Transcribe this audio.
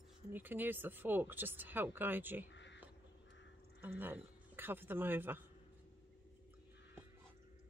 And you can use the fork just to help guide you, and then cover them over.